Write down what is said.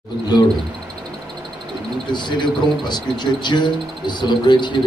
Glory. Et nous te célébrons parce que tu es Dieu. We celebrate you.